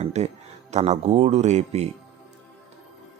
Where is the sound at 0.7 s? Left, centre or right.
Right.